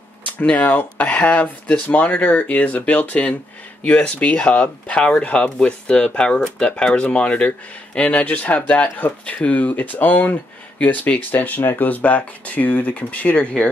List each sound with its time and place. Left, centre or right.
0.4 s speech: left
0.9 s speech: left
8.0 s speech: left
9.6 s speech: left